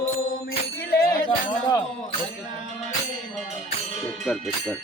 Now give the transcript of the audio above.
పెట్టుకోరు పెట్టుకోరు.